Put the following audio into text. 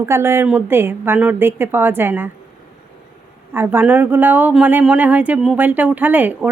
লোকালয়ের মধ্যে বানর দেখতে পাওয়া যায় না। আর বানরগুলাও মানে মনে হয় যে মোবাইলটা উঠালে।